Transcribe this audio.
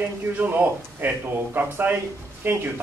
研究所の、学際研究。